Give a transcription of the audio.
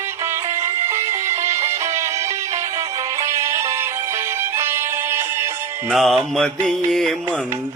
నామదియే.